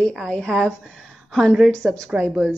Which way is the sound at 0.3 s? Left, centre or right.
Centre.